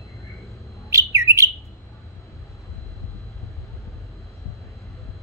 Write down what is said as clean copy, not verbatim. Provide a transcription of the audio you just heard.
(no speech)